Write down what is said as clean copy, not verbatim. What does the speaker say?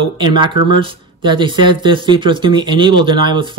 In MacRumors that they said this feature is going to be enabled in iOS